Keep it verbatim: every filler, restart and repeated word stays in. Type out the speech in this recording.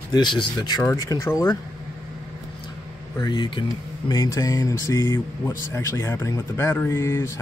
This is the charge controller, where you can maintain and see what's actually happening with the batteries,